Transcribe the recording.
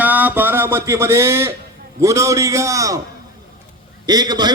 बारामतीमध्ये गुणवडी गाव एक.